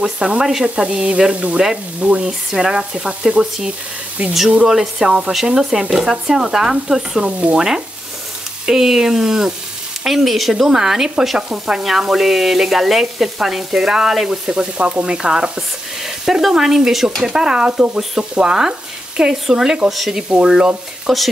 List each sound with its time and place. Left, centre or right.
0.5 s sizzle: centre
0.8 s sizzle: right
2.2 s sizzle: centre
7.2 s sizzle: right
7.5 s sizzle: centre
19.9 s speech: centre
20.2 s sizzle: right
21.1 s speech: centre